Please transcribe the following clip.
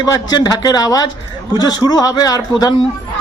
পাচ্ছেন ঢাকের আওয়াজ, পুজো শুরু হবে আর প্রধান।